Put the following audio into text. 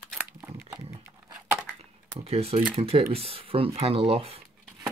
Okay, so you can take this front panel off.